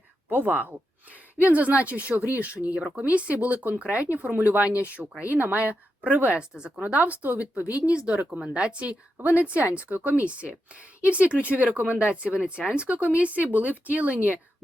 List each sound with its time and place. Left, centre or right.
0.3 s speech: right
6.5 s speech: centre
6.8 s speech: right